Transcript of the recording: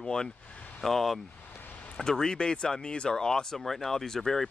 One. The rebates on these are awesome right now. These are very